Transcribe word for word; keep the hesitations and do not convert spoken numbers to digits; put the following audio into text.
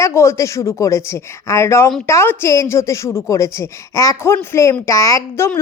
গলতে শুরু করেছে আর রংটাও চেঞ্জ হতে শুরু করেছে। এখন ফ্লেমটা একদম।